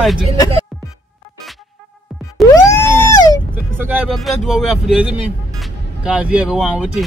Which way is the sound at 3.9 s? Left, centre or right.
Centre.